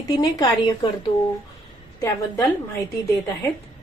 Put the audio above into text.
रीतीने कार्य करतो त्याबद्दल माहिती देत आहेत.